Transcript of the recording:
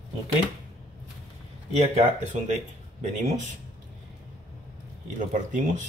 Ok. Y acá es donde venimos y lo partimos.